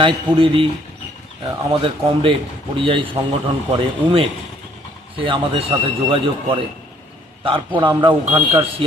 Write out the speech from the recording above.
এনায়েতপুরেরই আমাদের কমরেড পরিযায়ী সংগঠন করে উমেদ, সে আমাদের সাথে যোগাযোগ করে। তারপর আমরা ওখানকার।